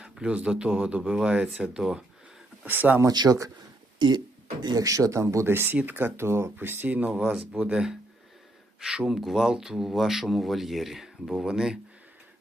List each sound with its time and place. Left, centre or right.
0.0 s speech: centre
2.6 s speech: right
3.0 s speech: right
4.7 s speech: right
5.5 s speech: right
6.1 s speech: right
6.8 s speech: right